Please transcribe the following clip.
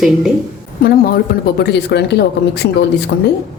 చేయండి. మనం మామిడి పండు బొబ్బట్లు చేసుకోవడానికి ఇలా ఒక మిక్సింగ్ బౌల్ తీసుకోండి.